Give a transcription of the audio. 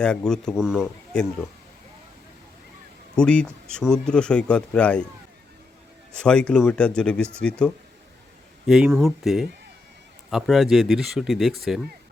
এক গুরুত্বপূর্ণ কেন্দ্র। পুরীর সমুদ্র সৈকত প্রায় 6 কিলোমিটার জুড়ে বিস্তৃত। এই মুহূর্তে আপনারা যে দৃশ্যটি দেখছেন।